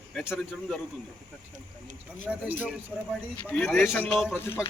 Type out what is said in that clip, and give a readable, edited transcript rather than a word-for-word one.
హెచ్చరించడం జరుగుతుంది. ఈ దేశంలో ప్రతిపక్ష.